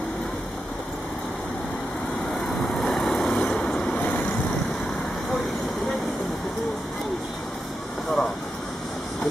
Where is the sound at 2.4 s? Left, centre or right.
Centre.